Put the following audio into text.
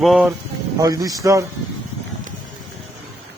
Var. Hayırlı işler.